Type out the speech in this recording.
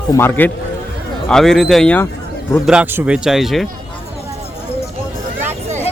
Market. આવી રીતે અહીંયા રુદ્રાક્ષ વેચાય છે.